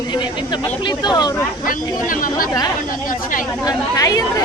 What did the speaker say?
ಇಂಥ ಮಕ್ಕಳಿದ್ದು ಅವರು. ನಮಗೂ ನಮ್ಮ ಅಮ್ಮ ತೀರ್ಕೊಂಡು ಒಂದು ವರ್ಷ ಆಯ್ತು. ತಾಯಿ ಅಂದ್ರೆ.